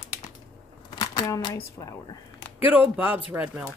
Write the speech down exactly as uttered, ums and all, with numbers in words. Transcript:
Brown rice flour. Good old Bob's Red Mill.